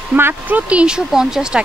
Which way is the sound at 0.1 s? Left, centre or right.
Right.